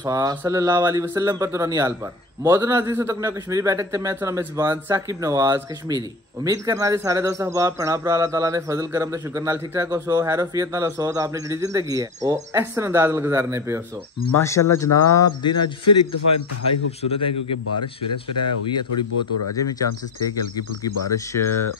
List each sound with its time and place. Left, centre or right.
0.0 s a man's voice: centre
14.3 s speech: centre
15.5 s speech: left
21.3 s speech: centre